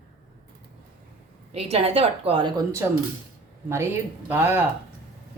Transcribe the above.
ఇట్లనైతే పట్టుకోవాలి కొంచెం, మరీ బాగా.